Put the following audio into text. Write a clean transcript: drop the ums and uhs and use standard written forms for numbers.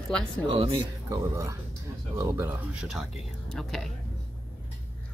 Glass noodles. Well, let me go with a little bit of shiitake. Okay.